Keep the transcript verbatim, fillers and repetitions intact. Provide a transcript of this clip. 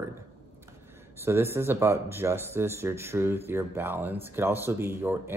So this is about justice, your truth, your balance. Could also be your